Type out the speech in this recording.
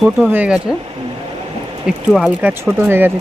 ছোট হয়ে গেছে, একটু হালকা ছোট হয়ে গেছে।